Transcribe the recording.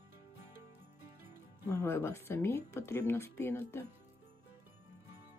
Можливо, самі потрібно спінити.